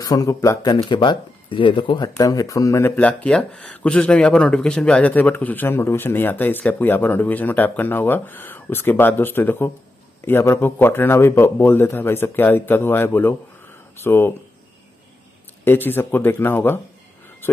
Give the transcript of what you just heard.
Headphone को plug करने के बाद ये देखो हर टाइम हेडफोन मैंने प्लग किया, कुछ कुछ टाइम यहाँ पर नोटिफिकेशन भी आ जाता है, बट कुछ कुछ टाइम नोटिफिकेशन नहीं आता है, इसलिए आपको यहाँ पर नोटिफिकेशन में टैप करना होगा। उसके बाद दोस्तों देखो यहाँ पर आपको कॉर्टाना भी बोल देता है भाई सब क्या दिक्कत हुआ है बोलो। सो ये चीज आपको देखना होगा। सो।